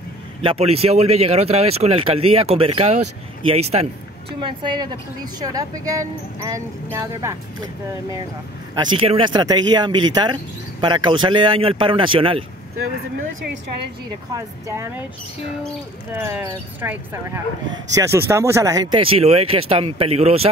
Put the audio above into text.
La policía vuelve a llegar otra vez con la alcaldía, con mercados, y ahí están. 2 months later, the police showed up again, and now they're back with the mayor's office. Así que era una estrategia militar para causarle daño al paro nacional. So it was a military strategy to cause damage to the strikes that were happening. Si asustamos a la gente de Siloé, que es tan peligrosa,